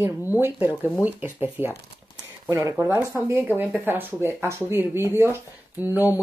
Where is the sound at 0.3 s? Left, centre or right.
Right.